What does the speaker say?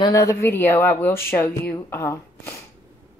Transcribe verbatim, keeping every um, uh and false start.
In another video, I will show you uh,